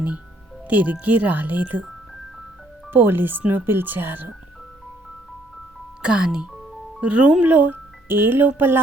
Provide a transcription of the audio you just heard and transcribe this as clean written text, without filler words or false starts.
తిరిగి రాలేదు. పోలీసును పిలిచారు. కానీ రూమ్లో ఏ లోపల.